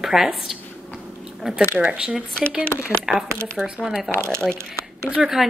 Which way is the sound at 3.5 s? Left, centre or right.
Centre.